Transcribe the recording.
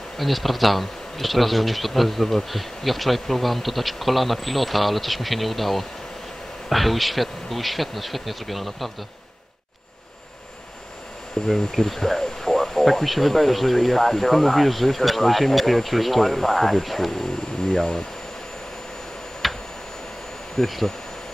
A nie sprawdzałem. Jeszcze raz rzucisz, dobra? Też zobaczę. Ja wczoraj próbowałem dodać kolana pilota, ale coś mi się nie udało. Były świetne, świetnie zrobione, naprawdę. Zrobiłem kilka. Tak mi się wydaje, że jak ty mówisz, że jesteś na ziemi, to ja cię jeszcze w powietrzu mijałem. Nieźle.